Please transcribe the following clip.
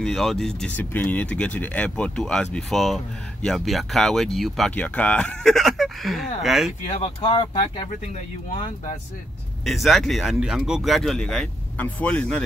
All this discipline, you need to get to the airport 2 hours before. You have your car. Where do you park your car? Yeah. Right? If you have a car, pack everything that you want. That's it. Exactly, and go gradually, right? And fuel is not.